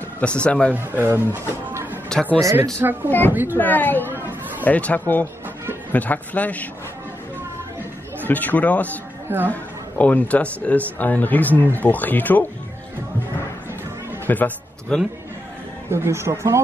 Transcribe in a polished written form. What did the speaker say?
Das ist einmal Tacos mit Taco, Burrito, ja. El Taco mit Hackfleisch. Sieht richtig gut aus. Ja. Und das ist ein riesen Burrito. Mit was drin? Ja, gehe stark von aus.